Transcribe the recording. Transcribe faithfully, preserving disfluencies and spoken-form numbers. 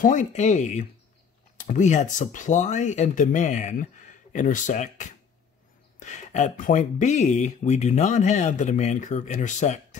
Point A, we had supply and demand intersect. At point B, we do not have the demand curve intersect.